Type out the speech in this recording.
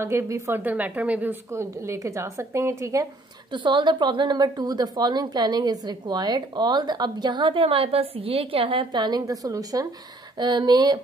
आगे भी further matter में भी उसको लेके जा सकते हैं, ठीक है। To solve the problem number 2 the following planning is required. All अब यहाँ पे हमारे पास ये क्या है, planning the solution में।